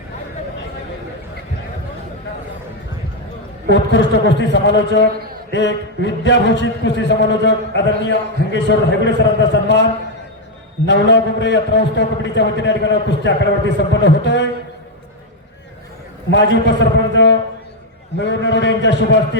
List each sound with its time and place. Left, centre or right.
3.7 s a man's voice: left
10.8 s a man's voice: left
16.3 s a man's voice: left